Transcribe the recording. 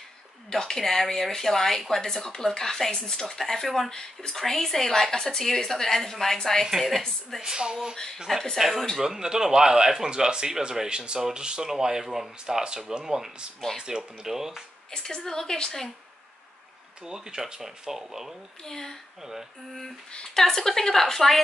docking area, if you like, where there's a couple of cafes and stuff, but everyone, it was crazy. Like I said to you, it's not doing anything for my anxiety, this whole episode. Everyone run. I don't know why, like, everyone's got a seat reservation, so I just don't know why everyone starts to run once they open the doors. It's because of the luggage thing. The luggage racks weren't full though, were they? Yeah. Were they? That's a good thing about flying.